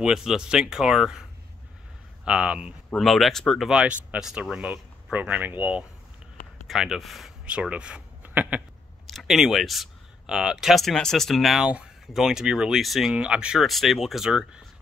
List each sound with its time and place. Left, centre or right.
0.0 s speech: centre
2.2 s speech: centre
3.0 s speech: centre
3.6 s speech: centre
6.7 s speech: centre
7.4 s speech: centre
9.0 s speech: centre
11.6 s speech: centre
13.1 s speech: centre
13.6 s speech: centre